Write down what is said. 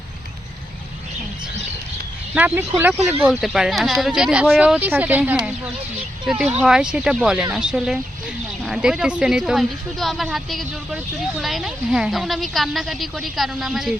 আচ্ছা। না, আপনি খোলাখুলি বলতে পারেন। আসলে যদি হয়েও থাকে, হ্যাঁ, যদি হয় সেটা বলেন। আসলে দেখতেছেনই তো, শুধু আমার হাত থেকে জোর করে চুড়ি খোলাই নাই, তখন আমি কান্নাকাটি করি, কারণ আমার।